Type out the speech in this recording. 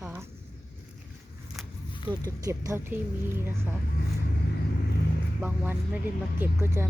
ก็จะเก็บเท่าที่มีนะคะ บางวันไม่ได้มาเก็บก็จะ